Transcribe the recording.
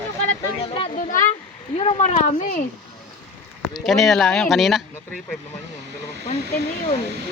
Yung kalat ng isda doon ah. Yun ang marami. Kanina lang yun, kanina. Na 3.5 naman yun. Dalawang 110 yun.